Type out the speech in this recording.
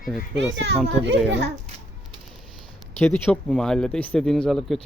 Evet, burası Pantoli Reyonu. Kedi çok bu mahallede. İstediğinizi alıp götür.